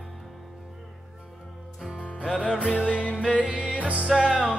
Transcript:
Had I really made a sound?